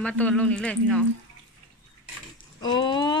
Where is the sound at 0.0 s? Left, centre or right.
Centre.